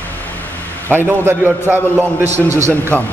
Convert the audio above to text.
I know that you have traveled long distances and come.